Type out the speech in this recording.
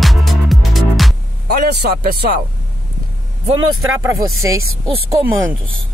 Olha só, pessoal, vou mostrar para vocês os comandos.